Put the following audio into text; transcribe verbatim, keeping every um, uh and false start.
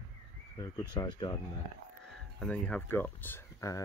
So a good sized garden there. And then you have got uh,